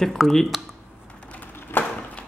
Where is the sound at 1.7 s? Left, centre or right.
Left.